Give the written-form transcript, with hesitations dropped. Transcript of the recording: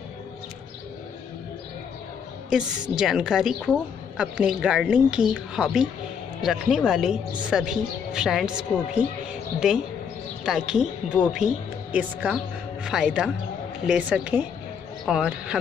इस जानकारी को अपने गार्डनिंग की हॉबी रखने वाले सभी फ्रेंड्स को भी दें ताकि वो भी इसका फ़ायदा ले सकें और हम।